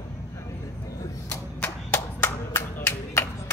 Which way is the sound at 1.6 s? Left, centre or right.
Left.